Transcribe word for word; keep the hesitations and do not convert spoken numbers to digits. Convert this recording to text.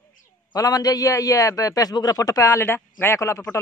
होला मन जे ये ये फेसबुक रे फोटो पे आलेडा गाया कोला पे फोटो।